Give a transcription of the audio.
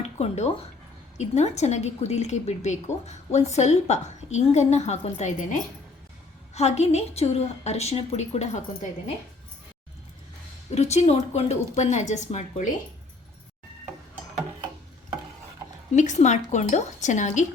ಮಾಡಿಕೊಂಡು ಇದನ್ನ ಚೆನ್ನಾಗಿ ಕುದೀಲಿಕ್ಕೆ ಬಿಡಬೇಕು. ಒಂದು ಸ್ವಲ್ಪ ಇಂಗನ್ನು ಹಾಕೊತಾ ಇದ್ದೇನೆ. ಹಾಗೆಯೇ ಚೂರು ಅರಶಿನ ಪುಡಿ ಕೂಡ ಹಾಕೊತಾ ಇದ್ದೇನೆ. ರುಚಿ ನೋಡಿಕೊಂಡು ಉಪ್ಪನ್ನು ಅಡ್ಜಸ್ಟ್ ಮಾಡ್ಕೊಳ್ಳಿ. ಮಿಕ್ಸ್ ಮಾಡಿಕೊಂಡು ಚೆನ್ನಾಗಿ.